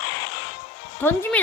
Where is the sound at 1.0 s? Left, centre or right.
Centre.